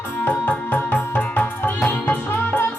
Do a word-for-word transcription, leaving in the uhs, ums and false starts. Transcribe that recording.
তিনশো।